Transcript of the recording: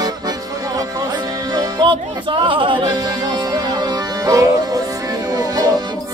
Oko sinju popucale. Oko sinju.